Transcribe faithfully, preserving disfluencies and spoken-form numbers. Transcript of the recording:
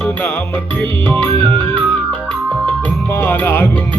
நாமத்தில் உம்மாலாகும்.